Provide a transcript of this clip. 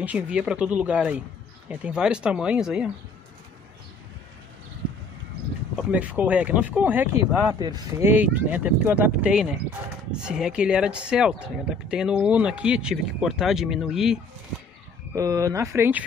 Gente envia para todo lugar aí. Tem vários tamanhos aí, ó. Olha como é que ficou o rack. Não ficou um rack perfeito, né? Até porque eu adaptei, né? Esse rack ele era de Celta. Eu adaptei no Uno aqui, tive que cortar, diminuir. Na frente.